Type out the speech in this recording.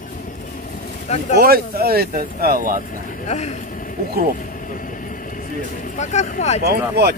Ой, а это, а ладно. Укроп. Пока хватит. Вам хватит.